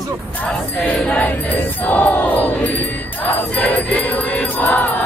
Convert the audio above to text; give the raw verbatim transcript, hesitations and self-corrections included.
Застеляйте столи, та все.